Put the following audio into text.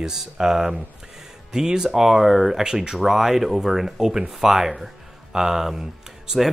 These are actually dried over an open fire. So they have